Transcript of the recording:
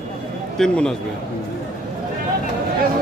3 মণ আসবে।